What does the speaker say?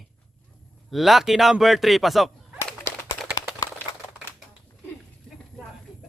Lucky number 3, pasok.